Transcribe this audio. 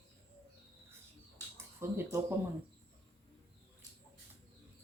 ฝนสิตกบ่มื้อนี้